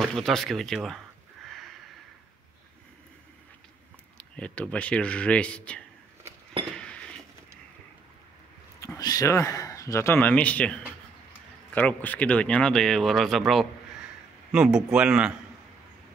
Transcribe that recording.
Вытаскивать его. Это вообще жесть. Все, зато на месте. Коробку скидывать не надо, я его разобрал. Ну, буквально.